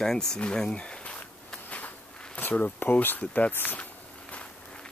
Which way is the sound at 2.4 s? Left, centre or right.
Left.